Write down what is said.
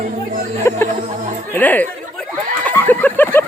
Hindi.